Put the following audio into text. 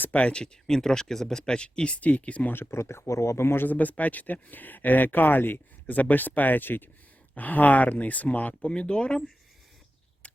Він трошки забезпечить і стійкість може проти хвороби може забезпечити. Калій забезпечить гарний смак помідора.